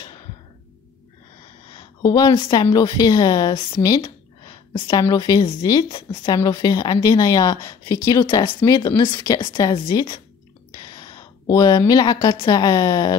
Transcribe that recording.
هو نستعملو فيه السميد، نستعملو فيه الزيت، نستعملو فيه، عندي هنايا في كيلو تاع السميد نصف كأس تاع الزيت وملعقه تاع.